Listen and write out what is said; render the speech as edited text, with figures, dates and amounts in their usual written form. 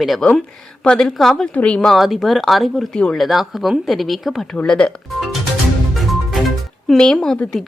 எனவும் பதில் காவல்துறை மா அதிபர் அறிவுறுத்தியுள்ளதாகவும் தெரிவிக்கப்பட்டுள்ளது. மே மாதத்திற்கு